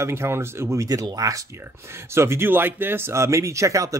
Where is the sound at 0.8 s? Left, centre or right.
Right.